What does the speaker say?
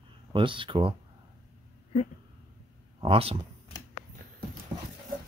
Well, this is cool. Awesome.